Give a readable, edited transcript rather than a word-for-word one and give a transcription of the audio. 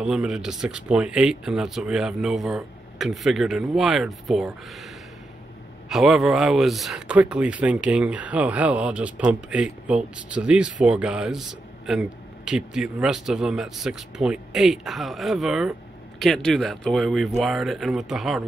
Limited to 6.8, and that's what we have Novr configured and wired for. However, I was quickly thinking, oh hell, I'll just pump 8 volts to these four guys and keep the rest of them at 6.8. However, can't do that the way we've wired it and with the hardware.